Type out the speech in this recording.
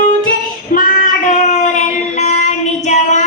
ಪೂಜೆ ಮಾಡೋರೆಲ್ಲ ನಿಜವ.